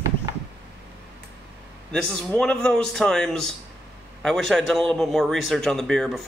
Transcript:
This is one of those times I wish I had done a little bit more research on the beer before.